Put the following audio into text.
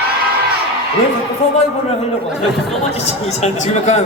왜 자꾸 서바이벌을 하려고 하죠? 서버지칭이잖아. 지금 약간.